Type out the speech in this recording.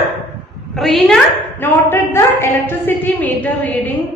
Reena noted the electricity meter reading.